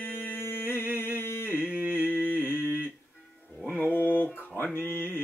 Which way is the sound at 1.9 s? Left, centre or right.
Left.